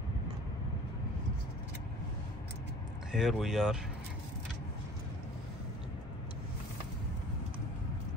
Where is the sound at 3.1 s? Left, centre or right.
Centre.